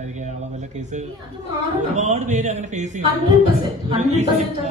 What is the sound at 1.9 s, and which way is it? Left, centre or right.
A man's voice, right.